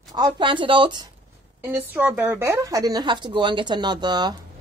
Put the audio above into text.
All planted out in the strawberry bed. I didn't have to go and get another